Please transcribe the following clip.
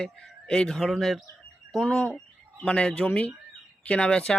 এই ধরনের কোনো মানে জমি কেনাবেচা।